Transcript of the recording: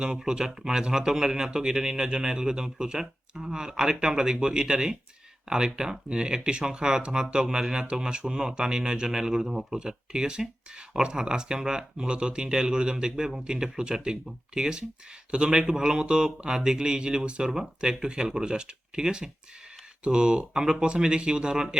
Flowchart, মানে ধনাত্মক না ঋণাত্মক এটা নির্ণয়ের জন্য অ্যালগরিদম ফ্লোচার্ট। আর আরেকটা আমরা দেখব এটারে আরেকটা, একটি সংখ্যা ধনাত্মক না ঋণাত্মক না শূন্য তা নির্ণয়ের জন্য অ্যালগরিদম ও ফ্লোচার্ট, ঠিক আছে? অর্থাৎ আজকে আমরা মূলত তিনটা অ্যালগরিদম দেখব এবং তিনটা ফ্লোচার্ট দেখব, ঠিক আছে? তো তোমরা একটু ভালো মতো দেখলে ইজিলি বুঝতে পারবা, তো একটু খেয়াল করো জাস্ট, ঠিক আছে? তো আমরা প্রথমে দেখি উদাহরণ।